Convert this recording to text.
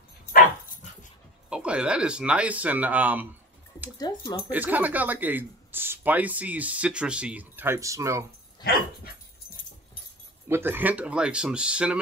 Okay, that is nice and It does smell pretty good. It's kind of got like a spicy, citrusy type smell with a hint of like some cinnamon.